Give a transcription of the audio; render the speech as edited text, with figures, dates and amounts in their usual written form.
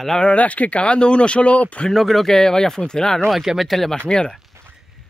La verdad es que cavando uno solo, pues no creo que vaya a funcionar, ¿no? Hay que meterle más mierda.